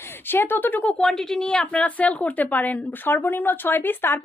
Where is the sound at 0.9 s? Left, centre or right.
Centre.